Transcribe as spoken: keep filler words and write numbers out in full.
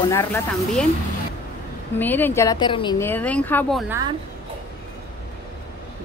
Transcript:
Enjabonarla también. Miren, ya la terminé de enjabonar.